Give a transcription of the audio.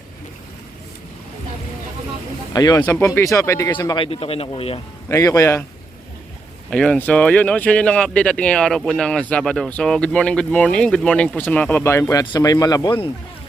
Ayun, 10 piso, pwede kayo sumakay dito kay na kuya. Thank you, kuya. Ayun, so yun, oh, so yun lang ang update natin ngayong araw po ng Sabado. So good morning, good morning. Good morning po sa mga kababayan po natin sa may Malabon.